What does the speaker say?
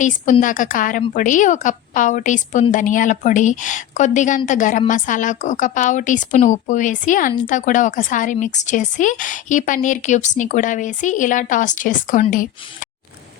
Tea spoon దాకా కారం పొడి, ఒక పావు టీ స్పూన్ ధనియాల పొడి, కొద్దిగంత గరం మసాలా, ఒక పావు టీ స్పూన్ ఉప్పు వేసి అంతా కూడా ఒకసారి మిక్స్ చేసి ఈ పన్నీర్ క్యూబ్స్ని కూడా వేసి ఇలా టాస్ చేసుకోండి.